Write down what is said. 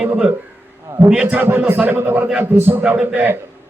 പുതിയച്ചിറ പോലുള്ള സ്ഥലം എന്ന് പറഞ്ഞാൽ തൃശ്ശൂർ ടൗണിന്റെ